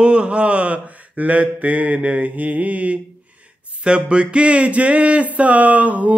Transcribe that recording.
हालत नहीं, सबके जैसा हूँ।